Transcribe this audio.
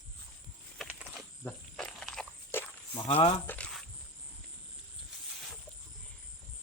దా. మహా.